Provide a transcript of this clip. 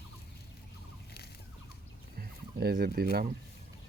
এই যে দিলাম।